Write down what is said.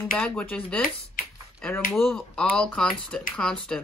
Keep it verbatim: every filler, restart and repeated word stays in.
Bag, which is this, and remove all constant constants.